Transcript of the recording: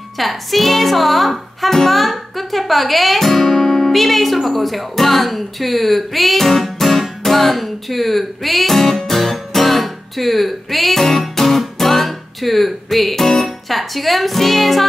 자, C에서 한번 끝에 박에 B 베이스로 바꿔주세요. 1, 2, 3, 1, 2, 3, 1, 2, 3, 1, 2, 3. 자, 지금 C에서